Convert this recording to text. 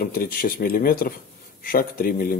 36 мм, шаг 3 мм.